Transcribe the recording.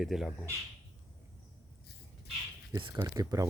ایہدے لاگوں۔ اس کر کے بھراوو۔